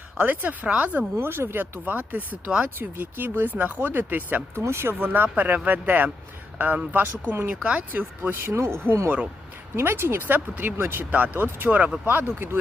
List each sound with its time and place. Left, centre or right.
0.2 s speech: right
1.1 s speech: right
4.6 s speech: right
7.5 s speech: right
11.1 s speech: right